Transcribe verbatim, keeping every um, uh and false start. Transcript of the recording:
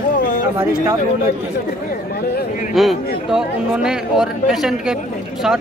हमारे staff room में थे, तो उन्होंने और पेशेंट के साथ।